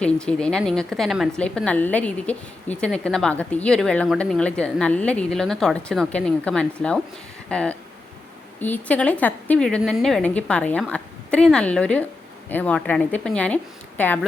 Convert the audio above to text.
Clean ചെയ്ത് കഴിഞ്ഞാൽ നിങ്ങൾക്ക് തന്നെ മനസ്സിലായി. ഇപ്പം നല്ല രീതിക്ക് ഈച്ച നിൽക്കുന്ന ഭാഗത്ത് ഈ ഒരു വെള്ളം കൊണ്ട് നിങ്ങൾ നല്ല രീതിയിലൊന്ന് തുടച്ച് നോക്കിയാൽ നിങ്ങൾക്ക് മനസ്സിലാവും, ഈച്ചകളെ ചത്തി വീഴുന്ന തന്നെ വേണമെങ്കിൽ പറയാം. അത്രയും നല്ലൊരു വാട്ടറാണിത്. ഇപ്പം ഞാൻ ടേബിൾ.